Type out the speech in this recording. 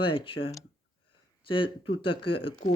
Леча. Це тут таке.